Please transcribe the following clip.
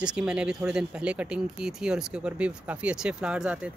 जिसकी मैंने अभी थोड़े दिन पहले कटिंग की थी और उसके ऊपर भी काफ़ी अच्छे फ्लावर्स आते थे।